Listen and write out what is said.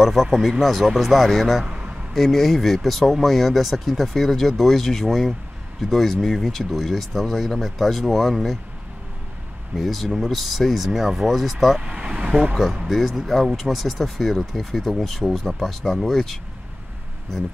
Agora vá comigo nas obras da Arena MRV. Pessoal, manhã dessa quinta-feira, dia 2 de junho de 2022. Já estamos aí na metade do ano, né? Mês de número 6. Minha voz está rouca desde a última sexta-feira. Eu tenho feito alguns shows na parte da noite, né, no